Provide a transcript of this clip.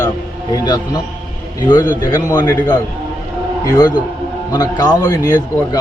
తెలియజేస్తున్నాం. ఈరోజు జగన్మోహన్ రెడ్డి గారు ఈరోజు మన కావలి నియోజకవర్గ.